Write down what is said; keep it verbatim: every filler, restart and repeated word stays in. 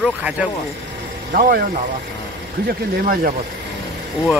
가자고. 나와요, 나와. 그저께 네 마리 잡았어. 우와.